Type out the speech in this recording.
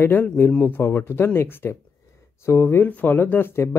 Idle, we'll move forward to the next step. So we'll follow the step by